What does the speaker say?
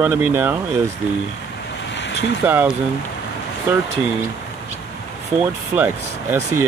Front of me now is the 2013 Ford Flex SEL.